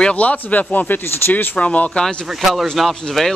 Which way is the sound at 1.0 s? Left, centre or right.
Left.